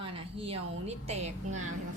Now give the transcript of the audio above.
นะเหี่ยวนี่แตกงาเห็นไหม